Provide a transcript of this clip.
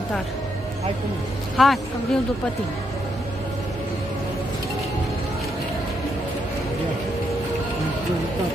Hai cu mine. Hai, că vin după tine.